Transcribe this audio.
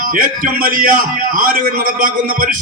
ഏറ്റവും വലിയ ആരോഗ്യം നടപ്പാക്കുന്ന.